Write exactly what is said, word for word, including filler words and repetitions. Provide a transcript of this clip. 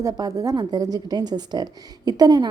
இதை பார்த்து தான் நான் தெரிஞ்சுக்கிட்டேன் சிஸ்டர். இத்தனை.